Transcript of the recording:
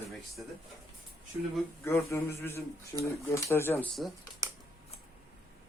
Demek istedi. Şimdi bu gördüğümüz bizim, şimdi göstereceğim size.